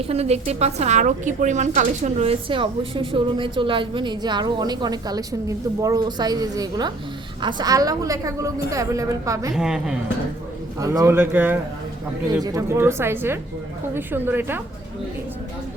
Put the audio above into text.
এখানে দেখতে পাচ্ছেন আরো কি পরিমাণ কালেকশন রয়েছে, অবশ্যই শোরুমে চলে আসবেন। এই যে আরো অনেক অনেক কালেকশন কিন্তু বড় সাইজে যেগুলো। আচ্ছা, আল্লাহ লেখাগুলো কিন্তু অ্যাভেলেবেল পাবেন। হ্যাঁ, আল্লাহ লেখা আপনি এই যেটা বড় সাইজের, খুবই সুন্দর এটা।